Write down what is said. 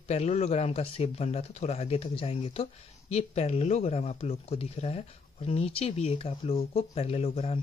Parallelogram का shape बन रहा था, थोड़ा आगे तक जाएंगे तो ये पैरेललोग्राम आप लोग को दिख रहा है और नीचे भी एक आप लोगों को पैरेललोग्राम।